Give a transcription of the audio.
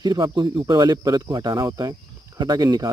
सिर्फ आपको ऊपर वाले परत को हटाना होता है, हटा के निकाल।